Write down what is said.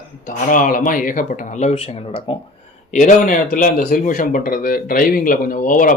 தாராளமாக ஏகப்பட்ட நல்ல விஷயங்கள் நடக்கும். இரவு நேரத்தில் அந்த சில்மிஷம் பண்ணுறது, டிரைவிங்கில் கொஞ்சம் ஓவராக.